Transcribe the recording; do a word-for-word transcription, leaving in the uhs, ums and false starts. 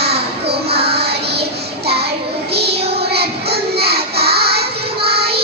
കുമാരിയെ തഴുകിയുണർത്തുന്ന കാറ്റുമായി.